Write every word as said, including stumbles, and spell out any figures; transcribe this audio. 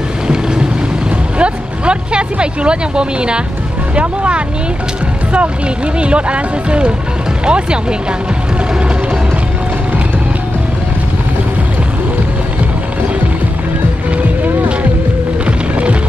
รถรถแค่ที่ไปคิวรถยังโบมีนะเดี๋ยวเมื่อวานนี้โชคดีที่มีรถอันนั้นซื่อๆโอ้เสียงเพลงดัง